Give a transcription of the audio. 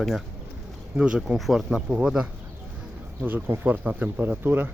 Дуже комфортна погода, дуже комфортна температура.